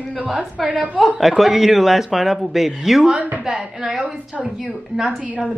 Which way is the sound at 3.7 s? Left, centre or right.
Centre.